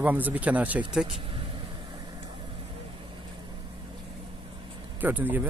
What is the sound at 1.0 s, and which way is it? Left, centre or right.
Vehicle, right.